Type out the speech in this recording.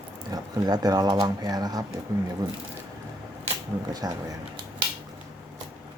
นะครับขึ้นแล้วแต่เราระวังแพ้นะครับอย่าเพิ่งกระชากแรง